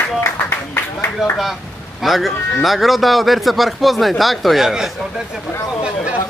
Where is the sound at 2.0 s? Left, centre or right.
Centre.